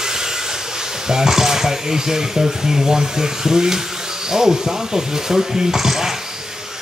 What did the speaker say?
Fast lap by AJ, 13.163. Oh, Santos with 13 flat.